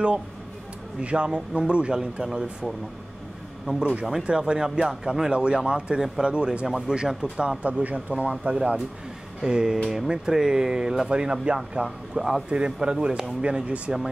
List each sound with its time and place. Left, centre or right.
1.0 s speech: right
3.7 s speech: right
5.3 s speech: centre
12.2 s a man's voice: centre
12.4 s speech: centre